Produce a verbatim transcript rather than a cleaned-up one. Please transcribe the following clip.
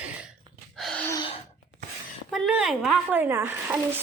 มันเหนื่อยมากเลยนะ อันนี้